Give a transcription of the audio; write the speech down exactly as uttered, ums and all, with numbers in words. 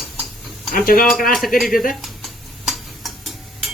आमच्या गावाकडे असं करीत येतं.